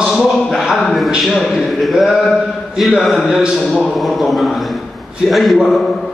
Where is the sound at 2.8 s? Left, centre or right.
Centre.